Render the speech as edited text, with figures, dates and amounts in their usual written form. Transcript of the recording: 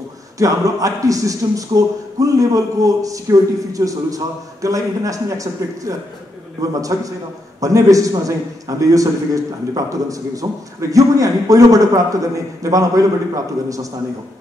त्यो हाम्रो IT सिस्टम्सको कुन लेभलको सिक्योरिटी फिचर्सहरू छ, त्यसलाई इन्टरनेसनली एक्सेप्टेड लेभलमा छ कि छैन भन्ने बेसिसमा चाहिँ हामीले यो सर्टिफिकेट हामीले प्राप्त गर्न सकेको छौँ। र यो पनि हामी पहिलोपल्ट प्राप्त गर्ने, नेपालमा पहिलोपट्टि प्राप्त गर्ने संस्था नै हो।